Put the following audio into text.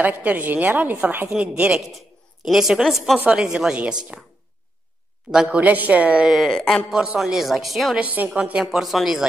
Directeur général ifḍeḥ-iten-id direct. Ini-as akk sponsoriser la JSK. Donc ulac 1% les actions, ulac 51% les